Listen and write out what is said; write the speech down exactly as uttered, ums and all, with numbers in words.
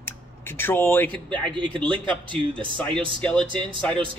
Control, it could, it could link up to the cytoskeleton. Cytoskeleton.